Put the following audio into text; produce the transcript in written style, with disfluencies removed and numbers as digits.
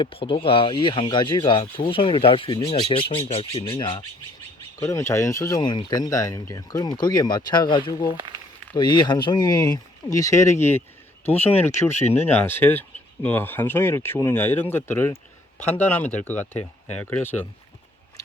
포도가 이 한 가지가 두 송이를 달 수 있느냐, 세 송이를 달 수 있느냐. 그러면 자연수정은 된다. 아니면 그러면 거기에 맞춰 가지고 또 이 한 송이, 이 세력이 두 송이를 키울 수 있느냐, 뭐 한 송이를 키우느냐, 이런 것들을 판단하면 될 것 같아요. 예, 그래서.